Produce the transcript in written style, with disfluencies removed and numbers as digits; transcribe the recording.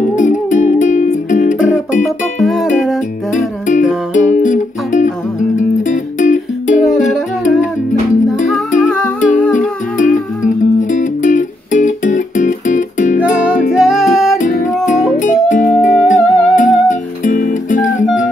Golden Rose.